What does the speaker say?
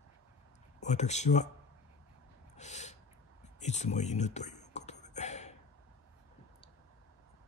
私はいつも犬ということで。